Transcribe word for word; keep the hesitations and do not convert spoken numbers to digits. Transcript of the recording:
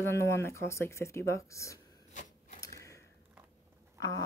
Than the one that costs like fifty bucks. Uh,